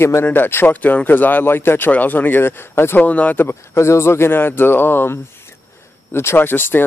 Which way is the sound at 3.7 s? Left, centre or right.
Left.